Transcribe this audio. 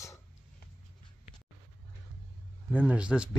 And then there's this